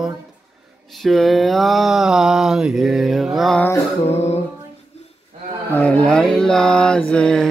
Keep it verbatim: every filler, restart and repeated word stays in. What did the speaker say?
שאר ירקות, הלילה הזה.